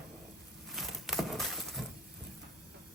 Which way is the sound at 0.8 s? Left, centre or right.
Centre.